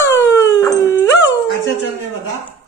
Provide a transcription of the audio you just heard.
अच्छा चल, ये बता।